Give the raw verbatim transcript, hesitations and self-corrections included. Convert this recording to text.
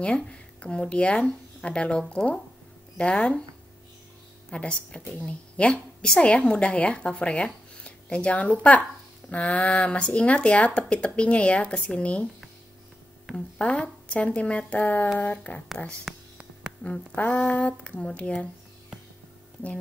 Kemudian ada logo dan ada seperti ini ya. Bisa ya, mudah ya cover ya. Dan jangan lupa, nah masih ingat ya tepi-tepinya ya, ke sini empat sentimeter ke atas empat, kemudian.